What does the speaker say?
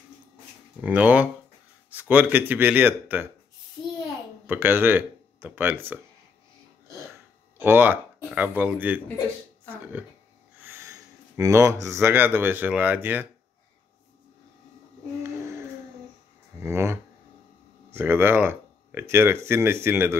Ну, сколько тебе лет-то? 7. Покажи на пальцах. О, обалдеть. Это ж... Но загадывай желание. Ну, загадала? А теперь сильно-сильно дуй.